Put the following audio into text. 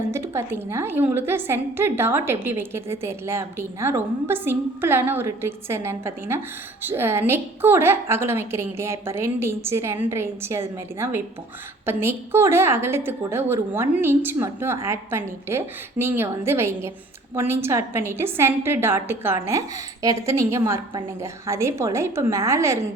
வந்துட்டு பார்த்தீங்கன்னா இவங்களுக்கு சென்டர் டாட் எப்படி வைக்கிறது தெரில அப்படின்னா ரொம்ப சிம்பிளான ஒரு ட்ரிக்ஸ் என்னென்னு பார்த்தீங்கன்னா, நெக்கோட அகலம் வைக்கிறீங்க இல்லையா, இப்போ 2 இன்ச்சு 2.5 இன்ச்சு அது மாதிரி தான் வைப்போம். இப்போ நெக்கோட அகலத்துக்கு கூட ஒரு 1 இன்ச் மட்டும் ஆட் பண்ணிவிட்டு நீங்கள் வந்து வைங்க. 1 இன்ச் ஆட் பண்ணிவிட்டு சென்டர் டாட்டுக்கான இடத்த நீங்கள் மார்க் பண்ணுங்கள். அதே போல் இப்போ மேலேருந்து